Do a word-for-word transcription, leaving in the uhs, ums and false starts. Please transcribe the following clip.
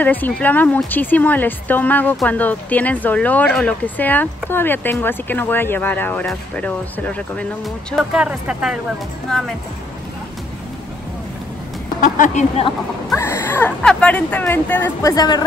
Desinflama muchísimo el estómago cuando tienes dolor o lo que sea. Todavía tengo, así que no voy a llevar ahora, pero se los recomiendo mucho. Toca rescatar el huevo nuevamente. Ay, no. Aparentemente después de haber